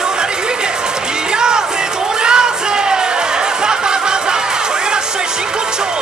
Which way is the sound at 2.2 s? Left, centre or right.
Right.